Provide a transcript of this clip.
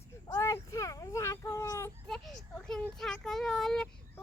ও ছাগল, ওখানে ছাগল হলে।